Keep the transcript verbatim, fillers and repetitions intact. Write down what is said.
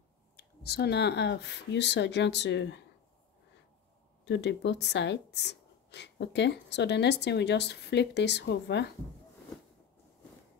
So now I've used surgeon to do the both sides. Okay, so the next thing, we just flip this over.